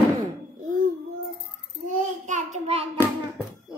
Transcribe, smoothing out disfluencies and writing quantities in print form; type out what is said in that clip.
Ibu.